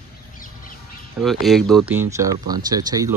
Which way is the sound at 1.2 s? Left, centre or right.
Centre.